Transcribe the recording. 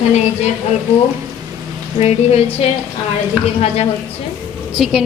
এখানে এই যে অল্প রেডি হয়েছে, আর এদিকে ভাজা হচ্ছে চিকেন।